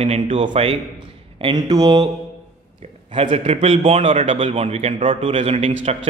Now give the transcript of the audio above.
In N2O5. N2O has a triple bond or a double bond. We can draw two resonating structures.